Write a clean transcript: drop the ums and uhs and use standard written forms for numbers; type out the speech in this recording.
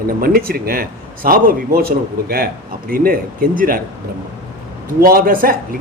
என்னை மன்னிச்சிருங்க, சாப விமோசனம் கொடுங்க அப்படின்னு கெஞ்சிறார் பிரம்மா. துவாதச.